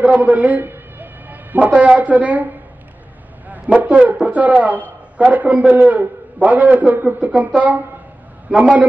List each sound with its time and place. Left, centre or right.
0.0 s a man's voice: right
0.7 s music: right
1.7 s a man's voice: right